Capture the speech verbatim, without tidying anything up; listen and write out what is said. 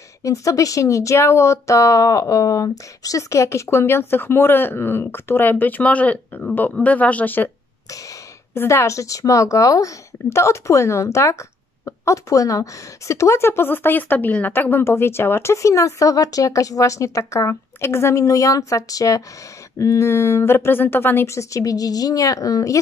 Więc co by się nie działo, to o, wszystkie jakieś kłębiące chmury, które być może, bo bywa, że się zdarzyć mogą, to odpłyną, tak? Odpłyną. Sytuacja pozostaje stabilna, tak bym powiedziała. Czy finansowa, czy jakaś właśnie taka egzaminująca cię w reprezentowanej przez ciebie dziedzinie. Jest